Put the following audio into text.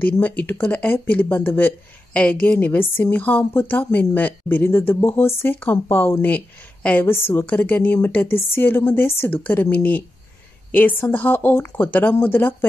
හොඳින්ම ඉටු කළ ඇය පිළිබඳව ඇයගේ නිවෙස් හිමි හාම්පුතා මෙන්ම බිරිඳද බොහෝසේ කම්පා වුණේ ඇයව සුව කර ගැනීමට ඇති සියලුම දේ සිදු කරමිනි. ඒ සඳහා ඔවුන් කොතරම් මුදලක්.